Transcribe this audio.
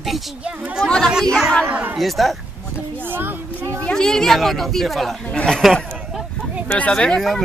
Motacilla alba. ¿Y esta? Silvia Motocífala. Però està bé?